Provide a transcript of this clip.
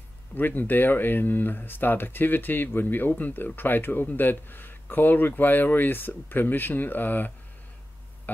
Written there in start activity when we try to open that, call requires permission.